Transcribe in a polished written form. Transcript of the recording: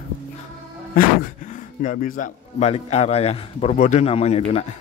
Nggak bisa balik arah ya, Verboden namanya itu nak.